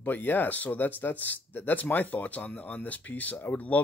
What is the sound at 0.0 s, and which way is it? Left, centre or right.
Speech, left.